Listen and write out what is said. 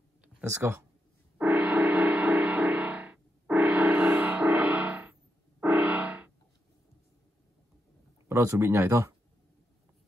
Let's go. Bắt đầu chuẩn bị nhảy thôi.